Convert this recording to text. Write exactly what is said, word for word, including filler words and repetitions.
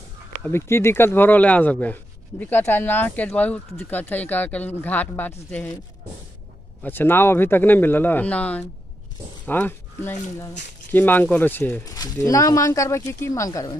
अभी की दिक्कत भऽ रहल है अहाँ सबके? दिक्कत है नाव के, बहुत दिक्कत है, घाट बाट से है। अच्छा, नाव अभी तक नहीं मिलल है? नहीं। हाँ, नहीं मिलल। की मांग करै छियै? ना मांग करबै कि की मांग करबै?